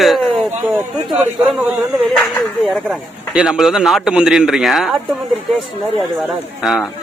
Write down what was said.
தூத்துக்குடி துறைமுகத்துல இருந்து வெளியே வந்து இறக்குறாங்க. நம்மளது வந்து நாட்டு முந்திரின்றீங்க. நாட்டு முந்திரி டேஸ்ட் மாதிரி அது வராது.